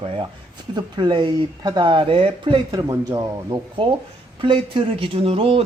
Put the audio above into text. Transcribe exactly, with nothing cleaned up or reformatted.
거예요. Speedplay 페달에 plate를 먼저 놓고 plate를 기준으로.